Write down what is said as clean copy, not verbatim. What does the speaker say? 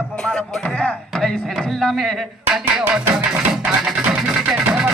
மாலை போட்டு. லைசன்ஸ் இல்லாம வண்டியை ஓட்டாவே.